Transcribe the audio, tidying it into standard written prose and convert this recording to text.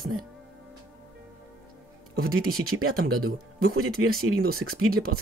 В 2005 году выходит версия Windows XP для